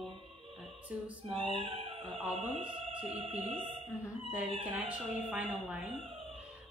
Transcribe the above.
Two small albums, two EPs that you can actually find online.